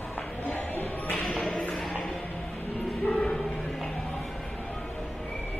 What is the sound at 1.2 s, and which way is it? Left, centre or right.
Music, centre.